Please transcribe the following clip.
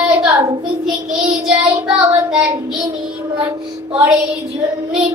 তরফ থেকে যাই পাওয়া তার বিনিময়, পরের জন্য।